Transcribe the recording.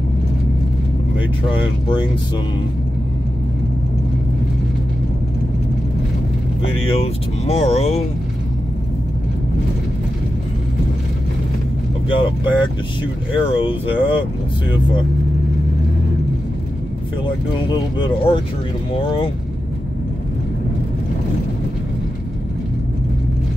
I may try and bring some videos tomorrow. I've got a bag to shoot arrows out. We'll see if I feel like doing a little bit of archery tomorrow.